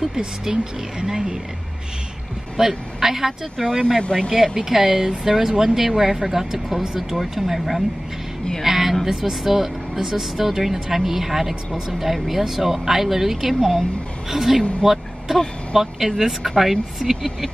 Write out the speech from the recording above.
Poop is stinky and I hate it. But I had to throw in my blanket because there was one day where I forgot to close the door to my room. And this was still during the time he had explosive diarrhea. So I literally came home. I was like, what the fuck is this crime scene?